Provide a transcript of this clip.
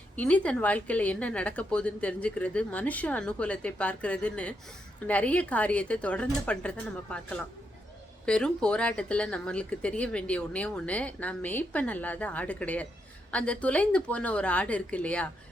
இனி தன் வாழ்க்கையில என்ன நடக்க போகுதுன்னு தெரிஞ்சுக்கிறது, மனுஷ அனுகூலத்தை பார்க்கிறதுன்னு நிறைய காரியத்தை தொடர்ந்து பண்றதை நம்ம பார்க்கலாம். பெரும் போராட்டத்துல நம்மளுக்கு தெரிய வேண்டிய ஒண்ணே ஒண்ணு, நான் மேய்ப்பன் அல்லாத ஆடு கிடையாது. அந்த துளைந்து போன ஒரு ஆடு இருக்கு இல்லையா?